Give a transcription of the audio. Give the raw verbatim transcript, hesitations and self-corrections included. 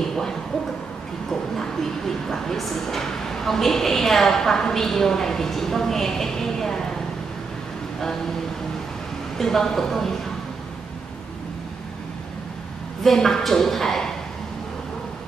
Của Hàn Quốc thì cũng là ủy quyền quản lý sử dụng. Không biết cái qua cái video này thì chị có nghe cái cái uh, uh, tư vấn của tôi hay không? Về mặt chủ thể.